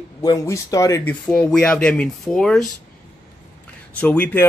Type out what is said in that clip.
When we started before, we have them in fours. So we pair.